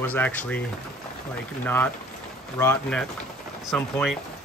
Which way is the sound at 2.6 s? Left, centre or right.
Centre.